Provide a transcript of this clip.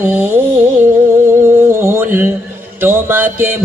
তোমাকে।